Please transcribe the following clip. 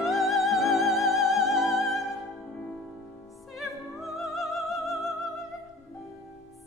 Se vuoi.